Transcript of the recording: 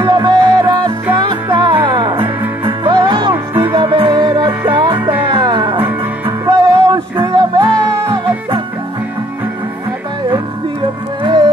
תיגמר השחטה, ביום שתיגמר השחטה, ביום שתיגמר השחטה, ביום שתיגמר.